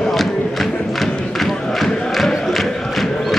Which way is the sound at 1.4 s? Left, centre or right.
Centre.